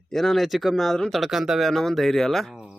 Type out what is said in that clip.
ಏನಾನ ಹೆಚ್ಚು ಕಮ್ಮಿ ಆದ್ರೂ ತಡ್ಕಂತವೆ ಅನ್ನೋ ಒಂದು ಧೈರ್ಯ ಅಲ್ಲ.